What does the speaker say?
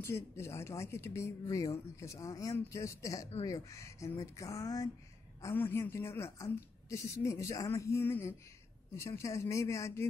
I'd like it to be real, because I am just that real. And with God, I want him to know, look, this is me. I'm a human, and sometimes maybe I do.